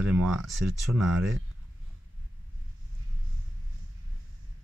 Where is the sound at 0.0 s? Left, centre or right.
Centre.